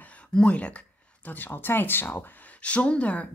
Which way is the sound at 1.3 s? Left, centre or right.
Left.